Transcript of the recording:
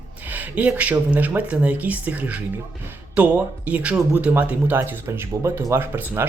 І якщо ви нажмете на якийсь з цих режимів, то і якщо ви будете мати мутацію Спанч Боба, то ваш персонаж